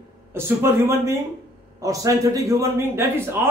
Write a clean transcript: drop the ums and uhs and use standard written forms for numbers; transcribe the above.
a superhuman being or synthetic human being. That is all.